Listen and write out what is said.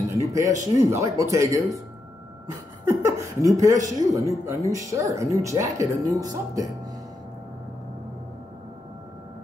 A new pair of shoes. I like Bottegas. A new pair of shoes, a new shirt, a new jacket, a new something.